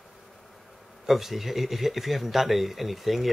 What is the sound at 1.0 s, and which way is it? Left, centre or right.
Speech, centre.